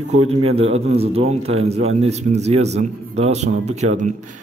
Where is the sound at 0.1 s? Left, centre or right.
Right.